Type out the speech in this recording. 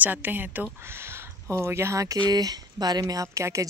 चाहते हैं तो और यहाँ के बारे में आप क्या क्या।